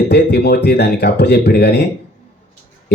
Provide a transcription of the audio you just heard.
అయితే తిమోతి దానికి అప్పచెప్పిండు. కానీ.